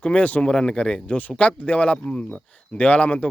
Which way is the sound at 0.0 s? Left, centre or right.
Left.